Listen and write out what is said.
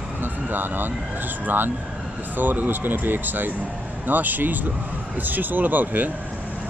Nothing going on. I just ran. I thought it was going to be exciting. No, it's just all about her.